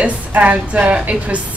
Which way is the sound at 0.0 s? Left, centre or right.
Right.